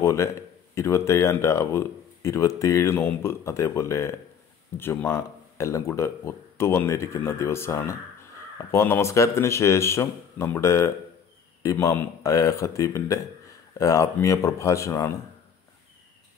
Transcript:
പോലെ 27-ാം രാവ്, 27 നോമ്പ്, അതേപോലെ ജുമാ എല്ലാം കൂടെ ഒത്തു വന്നിരിക്കുന്ന ദിവസമാണ്. അപ്പോൾ നമസ്കാരത്തിന് ശേഷം നമ്മുടെ ഇമാം ഖത്തീബിന്റെ ആത്മീയ പ്രഭാഷണമാണ്.